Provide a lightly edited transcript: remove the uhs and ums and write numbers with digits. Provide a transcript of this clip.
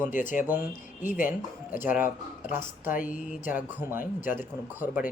দিয়েছে। এবং ইভেন যারা রাস্তায় যারা ঘুমায়, যাদের কোনো ঘর বাড়ি।